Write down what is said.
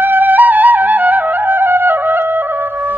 (no speech)